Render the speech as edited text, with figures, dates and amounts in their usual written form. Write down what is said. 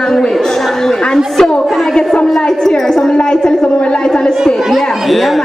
Language. And so, can I get some light here? Some light, a little more light on the stage. Yeah.